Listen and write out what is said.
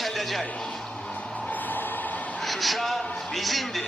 Kəlbəcər. Şuşa bizimdir.